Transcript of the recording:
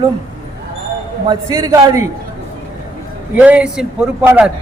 சீர்காழி ஏஏசியின் பொறுப்பாளர்.